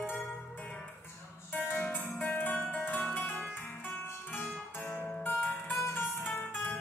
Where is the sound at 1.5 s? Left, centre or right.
Left.